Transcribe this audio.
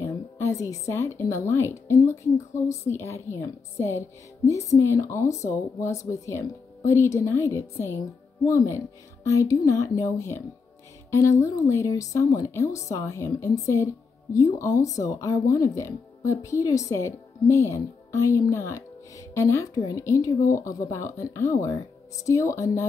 Him as he sat in the light and looking closely at him, said, "This man also was with him." But he denied it, saying, "Woman, I do not know him." And a little later someone else saw him and said, "You also are one of them." But Peter said, "Man, I am not." And after an interval of about an hour, still another.